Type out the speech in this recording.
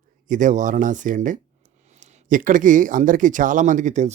ఇదే వారణాసి అండి. ఇక్కడికి అందరికీ చాలామందికి తెలుసు.